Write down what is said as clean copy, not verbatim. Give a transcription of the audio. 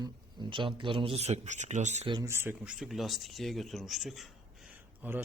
Jantlarımızı sökmüştük, lastiklerimizi sökmüştük, lastikçiye götürmüştük. Araç.